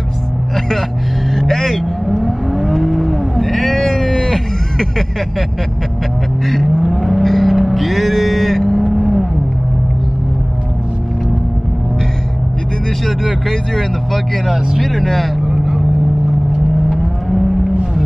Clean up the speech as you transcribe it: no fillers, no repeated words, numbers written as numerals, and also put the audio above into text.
Hey! Hey! Get it! You think this shit'll do it crazier in the fucking street or not? I don't know.